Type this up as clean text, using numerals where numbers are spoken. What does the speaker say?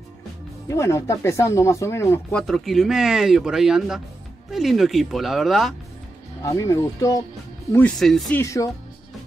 Y bueno, está pesando más o menos unos 4,5 kilos, por ahí anda. Es lindo equipo, la verdad. A mí me gustó. Muy sencillo.